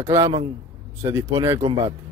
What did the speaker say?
Aclaman, se dispone al combate.